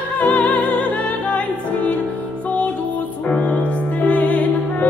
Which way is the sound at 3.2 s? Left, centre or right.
Left.